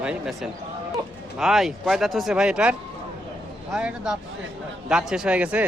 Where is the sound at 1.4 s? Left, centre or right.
Centre.